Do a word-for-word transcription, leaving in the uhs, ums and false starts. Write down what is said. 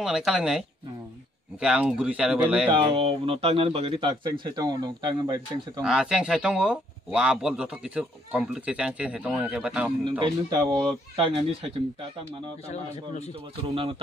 Nai kalai nai. Hingke ang buri chare bolai. Ta no tangnani bagwi tak cheng sai tongo no tangnani bagwi cheng sai tongo. Ah cheng sai tongo. Wa bol joto kichu complete ke cheng cheng sai tongo hingke ba tang. Nung nung ta o tangnani saitung ta tang mano ta. Chuba.